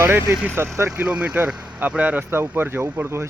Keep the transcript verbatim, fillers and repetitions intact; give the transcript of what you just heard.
તળેટીથી સત્તર કિલોમીટર આપણે આ રસ્તા ઉપર જવું પડતું હોય.